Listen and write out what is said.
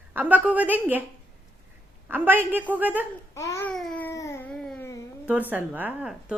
ಅಂಬ ಕೂಗೋದು ಹೆಂಗೆ? ಅಂಬ ಹೆಂಗೆ ಕೂಗೋದು? ತೋರ್ಸಲ್ವಾ?